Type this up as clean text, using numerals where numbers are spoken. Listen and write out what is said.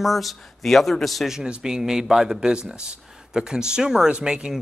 The other decision is being made by the business. The consumer is making